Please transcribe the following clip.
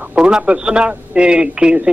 Por una persona que se